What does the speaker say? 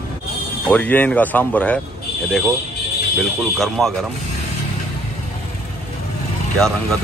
और ये इनका सांभर है, ये देखो बिल्कुल गर्मा गर्म, क्या रंगत।